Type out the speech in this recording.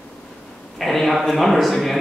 Adding up the numbers again.